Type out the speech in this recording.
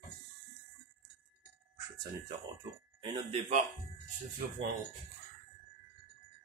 Pochette sanitaire retour. Et notre départ se fait au point haut.